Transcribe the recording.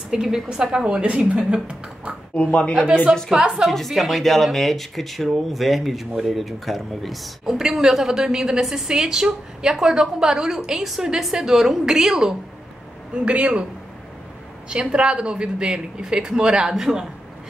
Tem que vir com o saca-rolha, assim. A Uma amiga minha pessoa passa a ouvir, disse que a mãe dela entendeu? Médica tirou um verme de uma orelha de um cara uma vez. Um primo meu tava dormindo nesse sítio e acordou com um barulho ensurdecedor. Um grilo. Um grilo. Tinha entrado no ouvido dele e feito morada lá.